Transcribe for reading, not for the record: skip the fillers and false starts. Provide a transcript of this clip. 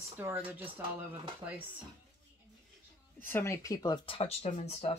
Store, they're just all over the place. So many people have touched them.